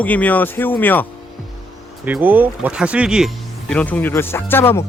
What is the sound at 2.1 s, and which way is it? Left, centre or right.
Speech, centre.